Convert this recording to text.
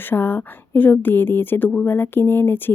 এসব দিয়ে দিয়েছে। দুপুরবেলা কিনে এনেছি।